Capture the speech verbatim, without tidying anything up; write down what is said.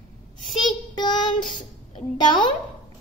She turns down.